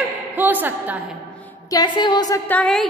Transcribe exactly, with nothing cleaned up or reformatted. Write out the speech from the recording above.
हो सकता है। कैसे हो सकता है?